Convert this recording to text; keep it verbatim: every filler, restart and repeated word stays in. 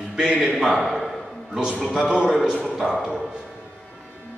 Il bene e il male, lo sfruttatore e lo sfruttato.